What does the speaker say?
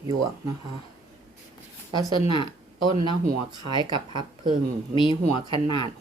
หยวกนะคะ ลักษณะต้นและหัวคล้ายกับพลับพลึง มีหัวขนาด